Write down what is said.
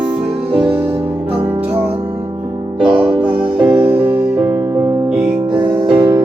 ฝืนต้องทน ต่อไป อีกนาน